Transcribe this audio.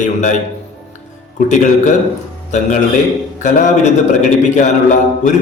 ഉണ്ടായി. കുട്ടികൾക്ക് തങ്ങളുടെ കലാവിരുത് പ്രകടിപ്പിക്കാനുള്ള ഒരു